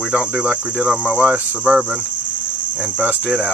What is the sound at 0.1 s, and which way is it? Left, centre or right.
Cricket, right.